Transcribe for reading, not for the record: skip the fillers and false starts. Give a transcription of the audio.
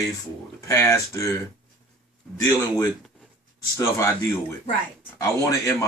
or the pastor dealing with stuff I deal with. Right. I want it in my